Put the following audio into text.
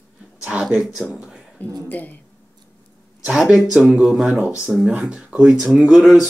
자백 증거예요. 네. 자백 증거만 없으면 거의 증거를